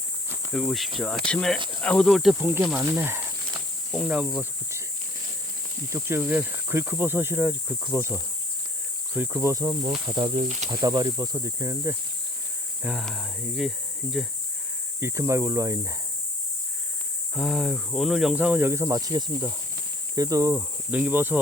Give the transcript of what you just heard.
여기 보십시오. 아침에 아우도 올 때 본 게 많네. 뽕나무버섯 붙이. 이쪽 지역에 글크버섯이라 하지, 글크버섯. 글크버섯, 뭐, 바다바리 버섯 이렇게 했는데, 야, 이게 이제 이렇게 많이 올라와 있네. 아, 오늘 영상은 여기서 마치겠습니다. 그래도 능이버섯.